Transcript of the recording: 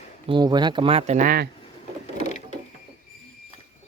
หมู่เพิ่นฮักก็มาแต่นา